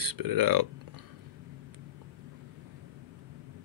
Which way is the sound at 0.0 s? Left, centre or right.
Right.